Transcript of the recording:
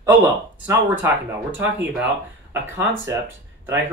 Oh well, it's not what we're talking about. We're talking about a concept that I heard.